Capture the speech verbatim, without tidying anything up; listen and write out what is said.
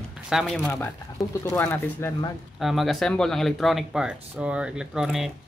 Kasama yung mga bata. Tuturuan natin sila mag, uh, mag-assemble ng electronic parts or electronic.